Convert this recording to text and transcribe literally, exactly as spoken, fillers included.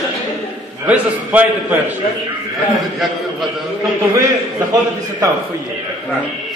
Ви заступаєте першим. Як ви вгадали? Тобто ви знаходитеся там, в фоє.